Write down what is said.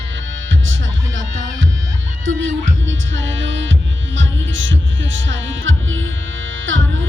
স্বাধীনতা, তুমি উঠানে ছড়ানো মায়ের শুভ্র শাড়ির হাতে তারার।